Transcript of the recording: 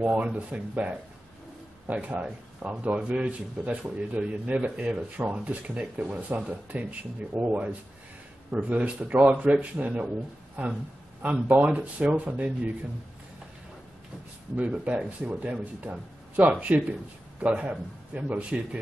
Wind the thing back. Okay, I'm diverging, but that's what you do. You never ever try and disconnect it when it's under tension. You always reverse the drive direction and it will unbind itself, and then you can move it back and see what damage you've done. So, shearpins, got to have them. If you haven't got a shear pin,